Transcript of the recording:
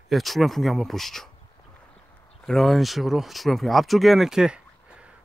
예, 주변 풍경 한번 보시죠. 이런 식으로 주변 풍경. 앞쪽에는 이렇게